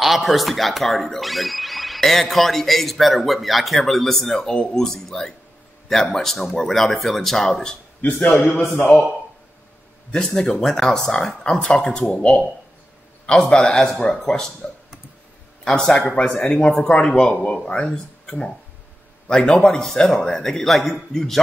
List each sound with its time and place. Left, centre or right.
0.0 s a man's voice: centre
8.5 s a man's voice: left
10.2 s a man's voice: centre
12.1 s a man's voice: left
15.6 s speech: centre
16.4 s speech: left
18.2 s a sound: centre
19.2 s a man's voice: centre